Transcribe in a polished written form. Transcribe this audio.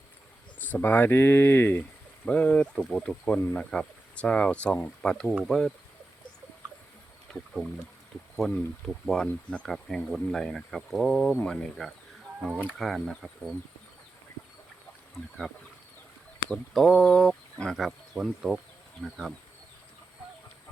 สบายดีเบิดทุกผู้ทุกคนนะครับเจ้าส่องปลาทูเบิด ทุกผงทุกคนทุกบอลนะครับ แห่งหนไหลนะครับผมมื้อนี้ก็มื้อวันข้านนะครับผม นะครับ ฝนตกนะครับฝนตกนะครับ